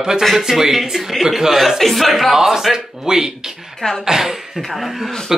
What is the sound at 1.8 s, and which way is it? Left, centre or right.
Speech, centre.